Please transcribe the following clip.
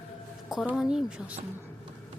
Karavan iyiymiş aslında.